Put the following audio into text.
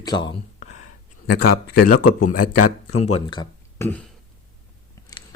12 นะครับ เสร็จแล้วกดปุ่ม adjust ข้างบนครับ